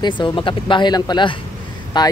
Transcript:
Okay, so magkapit-bahay lang pala.